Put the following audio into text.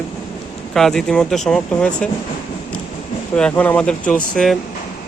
কাজ ইতিমধ্যে সমাপ্ত হয়েছে। তো এখন আমাদের চলছে।